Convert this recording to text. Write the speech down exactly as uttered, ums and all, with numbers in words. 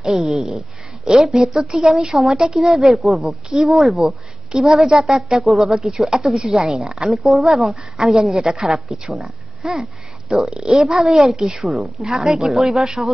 এই এই এই এর ভেতর থেকে আমি সময়টা কিভাবে বের করব, কি বলবো, কিভাবে যাতায়াতটা করবো বা কিছু এত কিছু জানি না, আমি করবো এবং আমি জানি যেটা খারাপ কিছু না। হ্যাঁ, তো এভাবেই আর কি শুরু। ঢাকায় কি পরিবার সহ?